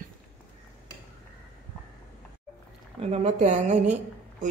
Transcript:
നമ്മൾ തേങ്ങ ഇനി.